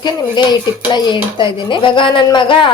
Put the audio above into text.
ನಿಮಗೆ ಈ ಟಿಪ್ನ ಹೇಳ್ತಾ ಇದ್ದೀನಿ. ಇವಾಗ ನನ್ನ ಮಗ.